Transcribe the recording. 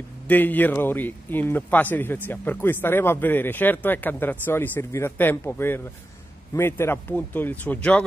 degli errori in fase difensiva, per cui staremo a vedere. Certo è che Andreazzoli servirà tempo per mettere a punto il suo gioco.